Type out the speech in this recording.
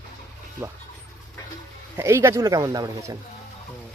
বাহ। হ্যাঁ, এই গাছগুলো কেমন দাম রেখেছেন?